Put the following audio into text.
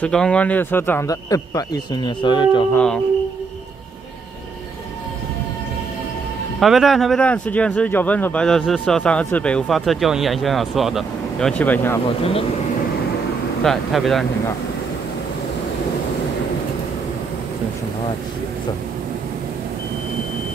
是刚刚列车长的110年12月9号。台北站，台北站，时间是9分，白的是4232次北湖发车，就沿线要说的，有700线号真的在台北站停靠。真是他妈气死！